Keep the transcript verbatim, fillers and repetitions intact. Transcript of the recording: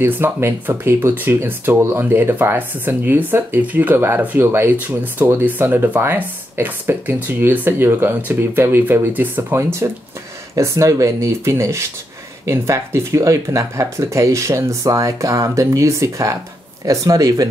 It's not meant for people to install on their devices and use it. If you go out of your way to install this on a device, expecting to use it, you're going to be very, very disappointed. It's nowhere near finished. In fact, if you open up applications like um, the music app, it's not even